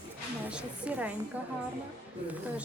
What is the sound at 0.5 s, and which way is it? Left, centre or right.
Speech, centre.